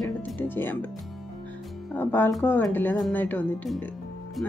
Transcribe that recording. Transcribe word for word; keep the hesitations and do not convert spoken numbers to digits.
എടുത്തിട്ട് ചെയ്യാൻ പറ്റും. പാൽക്കോവ കണ്ടില്ലേ, നന്നായിട്ട് വന്നിട്ടുണ്ട്.